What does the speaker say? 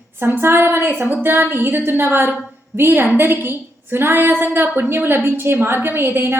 సంసారం అనే సముద్రాన్ని ఈదుతున్నవారు, వీరందరికీ సునాయాసంగా పుణ్యము లభించే మార్గం ఏదైనా.